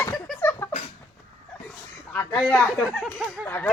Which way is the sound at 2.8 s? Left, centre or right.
Centre.